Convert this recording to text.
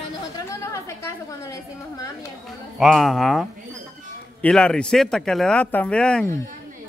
A nosotros no nos hace caso cuando le decimos mami, el bolo. Ajá. Y la risita que le da también.